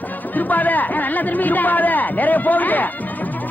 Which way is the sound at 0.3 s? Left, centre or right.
Left.